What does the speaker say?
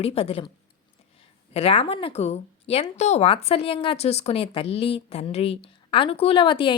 పదిలం. రామన్నకు ఎంతో వాత్సల్యంగా చూసుకునే తల్లి, తండ్రి, అనుకూలవతి.